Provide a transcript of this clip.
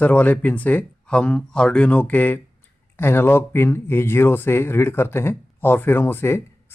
वाले पिन से हम आर्डुइनो के analogue pin A0 से रीड करते हैं और फिर हम उसे।